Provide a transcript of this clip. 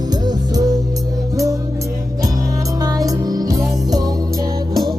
จะสุขทุกข์ กายจะคงจะทุก